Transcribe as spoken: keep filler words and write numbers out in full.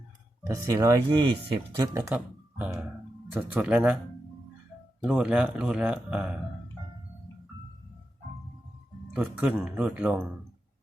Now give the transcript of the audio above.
แต่สี่ร้อยยี่สิบ ชุดนะครับ อ่า สุดๆแล้วนะ รูดแล้วรูดแล้ว อ่า รูดขึ้นรูดลง